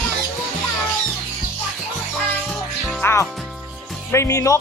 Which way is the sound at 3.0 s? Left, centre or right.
Left.